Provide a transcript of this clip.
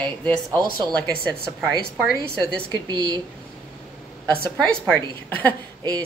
This also, like I said, surprise party. So this could be a surprise party, a